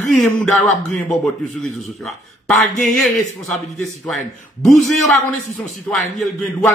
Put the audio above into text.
Griyen mouda yo ap griyen bòbòt yo sou rezo sosyo a. Pa genyen responsabilite sitwayèn. Bouzen yo pa konnen si son sitwayèn ye, l gen dwa.